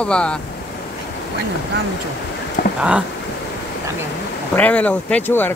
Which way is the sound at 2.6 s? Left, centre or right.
Left.